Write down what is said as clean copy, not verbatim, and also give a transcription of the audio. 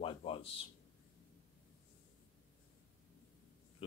White Buzz.